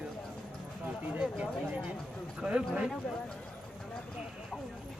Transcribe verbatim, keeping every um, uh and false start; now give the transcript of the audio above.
કહે ભાઈ.